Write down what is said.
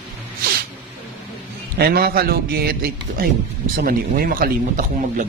Ayan mga kalugit, ay, sa mani, uy, makalimot akong maglag.